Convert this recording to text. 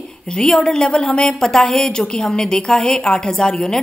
Reorder level हमें पता है जो कि हमने देखा है 8000 यूनिट।